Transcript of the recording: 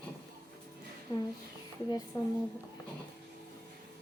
Evet, şu versiyonlara bakalım.